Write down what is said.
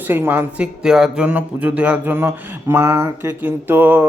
সেই মানসিক দেওয়ার জন্য, পুজো দেওয়ার জন্য মাকে কিন্তু।